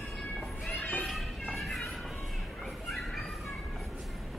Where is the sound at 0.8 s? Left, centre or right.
Left.